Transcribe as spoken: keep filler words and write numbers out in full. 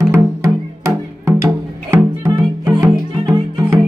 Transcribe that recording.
Hey, Jamaica, hey, Jamaica, hey.